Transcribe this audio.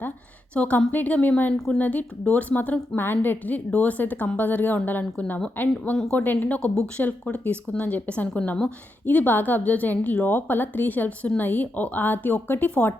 So కంప్లీట్గా మేము అనుకున్నది డోర్స్ మాత్రం మ్యాండేటరీ, డోర్స్ అయితే కంపల్సరీగా ఉండాలనుకున్నాము. అండ్ ఇంకోటి ఏంటంటే ఒక బుక్ షెల్ఫ్ కూడా తీసుకుందాం అని చెప్పేసి అనుకున్నాము. ఇది బాగా అబ్జర్వ్ చేయండి, లోపల 3 షెల్ఫ్స్ ఉన్నాయి. అది ఒక్కటి 40.